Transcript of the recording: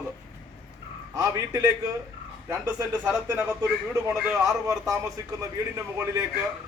ആ വീട്ടിലേക്ക് 2 സെന്റ് സ്ഥലത്തിനകത്തൊരു വീട് പണിത് 6 പേർ താമസിക്കുന്ന വീടിന്റെ മുകളിലേക്ക്.